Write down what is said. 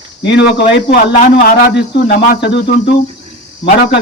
నేను ఒకవైపు అల్లాహ్ను ఆరాధిస్తూ నమాజ్ చదువుతుంటూ మరొక